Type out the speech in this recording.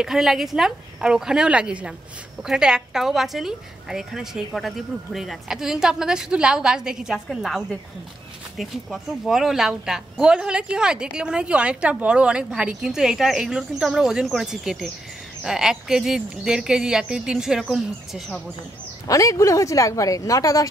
এখানে লাগিয়েছিলাম আর ওখানেও লাগিয়েছিলাম, ওখানেটা একটাও বাঁচেনি, আর এখানে সেই কটা দিয়ে পুরো ভরে গেছে। এতদিন তো আপনাদের শুধু লাউ গাছ দেখেছি, আজকে লাউ দেখুন, দেখুন কত বড় লাউটা। গোল হলে কি হয়, দেখলে মনে হয় কি অনেকটা বড়, অনেক ভারী, কিন্তু এগুলোর কিন্তু আমরা ওজন করেছি কেটে, 1 KG, 1.5 KG, 1 KG 300 এরকম হচ্ছে সব ওজন। অনেকগুলো হয়েছিল একবারে, 9টা 10।